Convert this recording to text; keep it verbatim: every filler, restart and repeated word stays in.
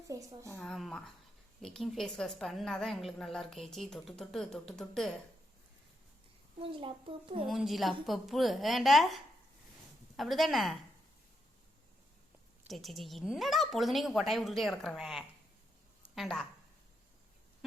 Face wash. ஆமாம், licking face wash பண்ணால் தான் எங்களுக்கு நல்லா இருக்கு. ஏச்சி தொட்டு தொட்டு தொட்டு தொட்டு. மூஞ்சில அப்பு அப்பு. மூஞ்சில அப்பப்பு. ஏண்டா, அப்படிதானே? சரி சரி சரி, என்னடா பொழுதுனைக்கும் கொட்டாய் விட்டுக்கிட்டே கிடக்குறவன்? ஏண்டா?